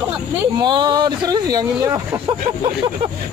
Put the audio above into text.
Mau disuruh sih anginnya.